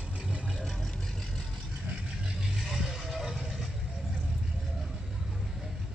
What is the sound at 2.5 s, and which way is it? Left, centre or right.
Vehicle, centre.